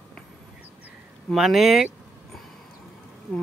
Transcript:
মানে।